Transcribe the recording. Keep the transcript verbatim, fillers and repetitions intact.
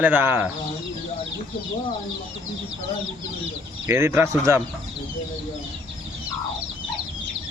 లేదా? ఏది డ్రా చూద్దాం.